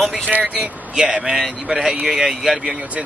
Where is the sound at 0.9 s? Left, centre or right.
Centre.